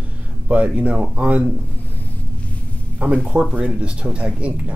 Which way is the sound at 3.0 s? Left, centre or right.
Right.